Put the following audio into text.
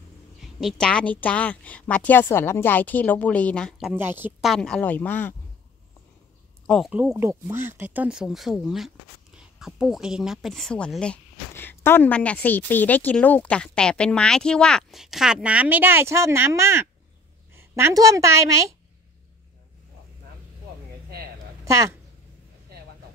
นี่จ้านี่จ้ามาเที่ยวสวนลำไยที่ลพบุรีนะลำไยคิดตันอร่อยมาก ออกลูกดกมากแต่ต้นสูงสูงอ่ะ เขาปลูกเองนะเป็นสวนเลย ต้นมันเนี่ย4 ปีได้กินลูกจ้ะแต่เป็นไม้ที่ว่าขาดน้ำไม่ได้ชอบน้ำมาก น้ำท่วมตายไหม น้ำท่วมไงแช่เหรอ ค่ะ แช่วันสอง